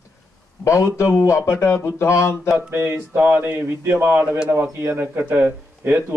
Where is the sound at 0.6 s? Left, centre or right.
Left.